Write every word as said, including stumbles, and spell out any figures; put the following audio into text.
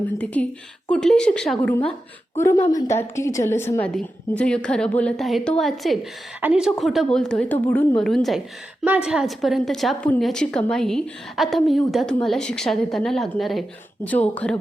म्हणते की कुठली शिक्षा गुरुमा? गुरुमा म्हणतात की जलसमाधी. जो खरं बोलत आहे तो वाचेल आणि जो खोटं बोलतोय तो बुडून मरून जाईल. माझ्या आजपर्यंतच्या पुण्याची कमाई आता मी उद्या तुम्हाला शिक्षा देताना लागणार आहे. जो खरं.